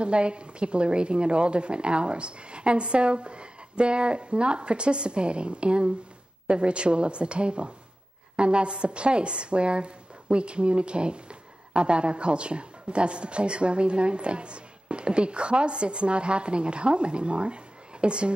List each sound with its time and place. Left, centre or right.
0.0 s a woman's voice: right